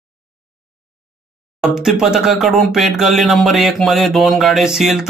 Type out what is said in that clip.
जप्ती पथकाकडून पेठ गल्ली नंबर 1 मध्ये 2 गाडे सील.